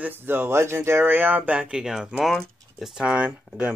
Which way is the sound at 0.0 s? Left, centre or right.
Right.